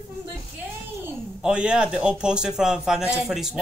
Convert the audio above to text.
From the game. Oh yeah, the old poster from Five Nights at Freddy's 1.